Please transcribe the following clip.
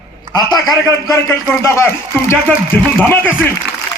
आता कार्यक्रम करून दाखवा. तुमच्यात जर धमक असेल.